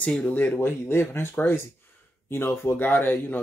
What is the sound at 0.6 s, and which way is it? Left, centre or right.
Speech, left.